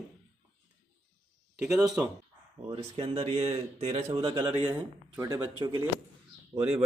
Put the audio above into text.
ठीक है दोस्तों। और इसके अंदर ये 13-14 कलर ये हैं छोटे बच्चों के लिए, और ये।